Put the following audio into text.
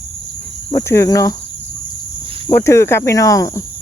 บ่ถืกเนาะ บ่ถืกครับพี่น้อง